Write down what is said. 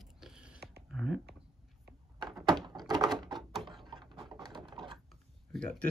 All right. We got this.